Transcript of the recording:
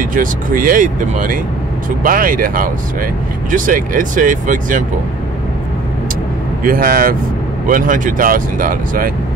Just create the money to buy the house, right? Just like, let's say, for example, you have $100,000, right?